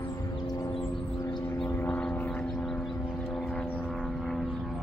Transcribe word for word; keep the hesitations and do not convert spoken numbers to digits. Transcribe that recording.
(no speech)